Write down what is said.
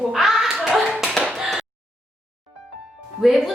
외부.